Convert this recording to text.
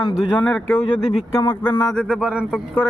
দুজনের কেউ যদি ভিক্ষা মাগতে না যেতে পারেন তো কি করে?